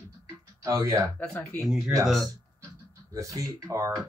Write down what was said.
Oh yeah. That's my feet. When you hear the feet are.